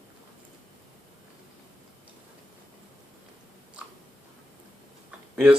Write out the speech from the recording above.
Yes.